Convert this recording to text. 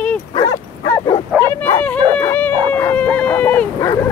Get him.